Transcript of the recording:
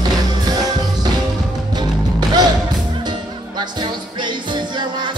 Hey! Watch those places you want.